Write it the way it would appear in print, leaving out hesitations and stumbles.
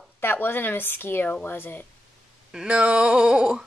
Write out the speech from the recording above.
That wasn't a mosquito, was it? No.